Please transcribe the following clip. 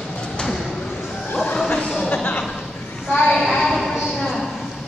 Sorry, I have a question.